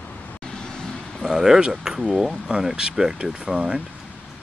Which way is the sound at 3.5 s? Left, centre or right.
Right.